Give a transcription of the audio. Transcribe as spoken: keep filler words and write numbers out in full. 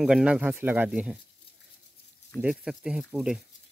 गन्ना घास लगा दिए हैं, देख सकते हैं पूरे।